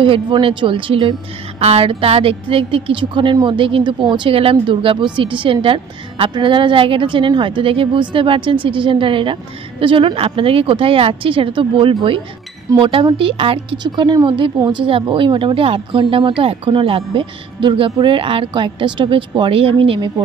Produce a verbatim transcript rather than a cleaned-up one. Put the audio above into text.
হেডফোনে চলছিলই। আর তা দেখতে দেখতে কিছুক্ষণের মধ্যেই কিন্তু পৌঁছে গেলাম দুর্গাপুর সিটি সেন্টার। আপনারা যারা জায়গাটা চেনেন হয়তো দেখে বুঝতে পারছেন সিটি সেন্টার এটা। তো চলুন আপনাদেরকে কোথায় যাচ্ছি সেটা তো বলবোই। মোটামুটি আর কিছুক্ষণের মধ্যেই পৌঁছে যাব, ওই মোটামুটি আধ ঘন্টা মতো এখনও লাগবে। দুর্গাপুরের আর কয়েকটা স্টপেজ পরেই আমি নেমে পড়ব।